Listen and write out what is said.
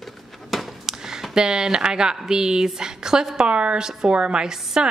Then I got these Clif Bars for my son.